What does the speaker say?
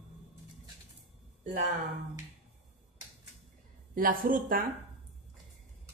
La fruta.